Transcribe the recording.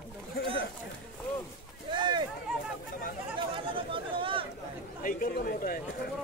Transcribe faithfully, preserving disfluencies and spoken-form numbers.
इकडचा मोठा आहे.